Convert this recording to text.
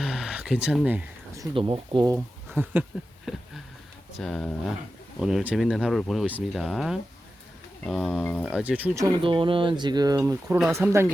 괜찮네. 술도 먹고. 자, 오늘 재밌는 하루를 보내고 있습니다. 아직 충청도는 지금 코로나 3단계.